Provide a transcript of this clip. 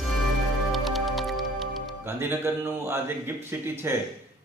ગાંધીનગરનું આ જે gift city છે.